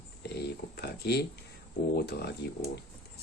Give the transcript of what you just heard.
A 곱하기 5 더하기 5.